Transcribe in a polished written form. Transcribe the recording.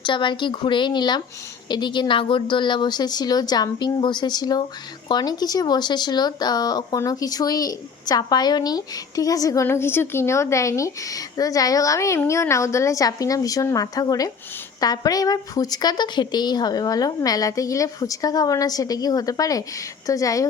চুপচাপ আর কি ঘুরেই নিলাম। এদিকে নাগরদোল্লা বসেছিল, জাম্পিং বসেছিল, অনেক কিছুই বসেছিল। তা কোনো কিছুই চাপায়ও নি, ঠিক আছে, কোনো কিছু কিনেও দেয়নি। তো যাই হোক, আমি এমনিও নাগরদোল্লায় চাপি না, ভীষণ মাথা ঘোরে। তারপরে এবার ফুচকা তো খেতেই হবে বলো, মেলাতে গেলে ফুচকা খাবো না সেটা কি হতে পারে? তো যাই হোক।